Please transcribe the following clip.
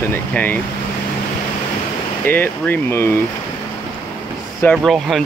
And it came. It removed several hundred.